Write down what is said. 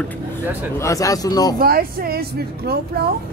Sehr schön. Was hast du noch? Die weiße ist mit Knoblauch.